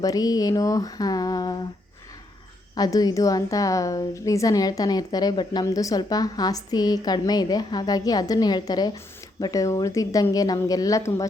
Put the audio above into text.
ಬರೀ ಏನು ಅದು ಇದು ಅಂತ ರೀಸನ್ ಹೇಳ್ತಾನೆ ಇರ್ತಾರೆ. ಬಟ್ ನಮ್ಮದು ಸ್ವಲ್ಪ ಆಸ್ತಿ ಕಡಿಮೆ ಇದೆ, ಹಾಗಾಗಿ ಅದನ್ನು ಹೇಳ್ತಾರೆ. ಬಟ್ ಉಳಿದಿದ್ದಂಗೆ ನಮಗೆಲ್ಲ ತುಂಬ.